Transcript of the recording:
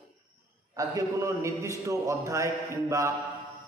আজকে কোনো নির্দিষ্ট অধ্যায় কিংবা